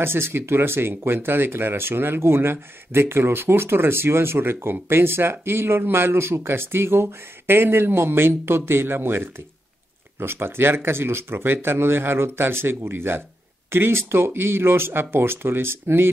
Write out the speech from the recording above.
Las Escrituras se encuentra declaración alguna de que los justos reciban su recompensa y los malos su castigo en el momento de la muerte. Los patriarcas y los profetas no dejaron tal seguridad. Cristo y los apóstoles ni